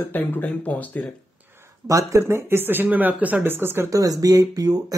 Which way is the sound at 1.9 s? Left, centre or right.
Right.